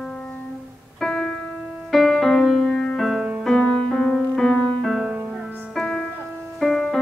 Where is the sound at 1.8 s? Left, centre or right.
Centre.